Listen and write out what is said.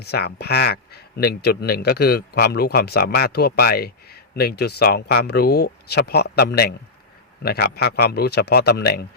3 ภาค 1.1 ก็คือความรู้ความสามารถทั่วไป 1.2 ความรู้เฉพาะตำแหน่ง นะครับภาคความรู้เฉพาะตำแหน่ง